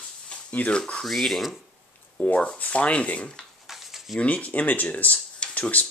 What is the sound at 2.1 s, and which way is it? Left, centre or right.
Speech, left.